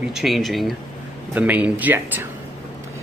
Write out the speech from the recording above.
Be changing the main jet.